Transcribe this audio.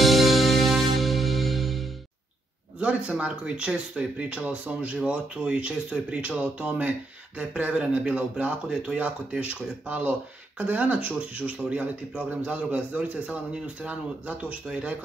Zorica Marković često je pričala o svom životu i često je pričala o tome da je prevarena bila u braku, da je to jako teško je palo. Kada je Ana Ćurčić ušla u reality program Zadruga, Zorica je stala na njenu stranu zato što je rekla